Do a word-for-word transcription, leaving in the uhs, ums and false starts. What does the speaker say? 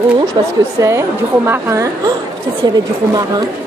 Je sais pas ce que c'est. Du romarin. Oh, peut-être s'il y avait du romarin.